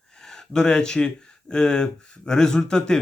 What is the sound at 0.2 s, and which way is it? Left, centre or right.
Speech, centre.